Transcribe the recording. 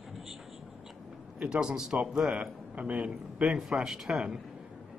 It doesn't stop there. I mean, being Flash 10,